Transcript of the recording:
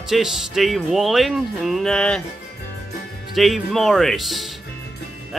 Artists Steve Wallin and Steve Morris.